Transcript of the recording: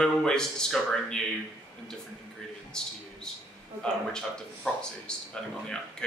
We're always discovering new and different ingredients to use, which have different properties depending on the application.